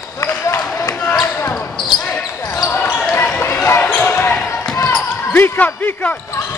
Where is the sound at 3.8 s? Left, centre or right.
Centre.